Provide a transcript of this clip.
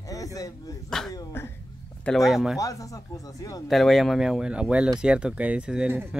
Ese, serio. Te lo voy a llamar. Falsas acusaciones. Te lo voy a llamar a mi abuelo. Abuelo, cierto que dices él.